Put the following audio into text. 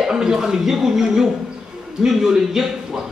Am na ñoo xam ne yëguñu ñu, ñun ñoo leen yëg.